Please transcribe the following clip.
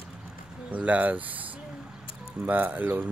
Los.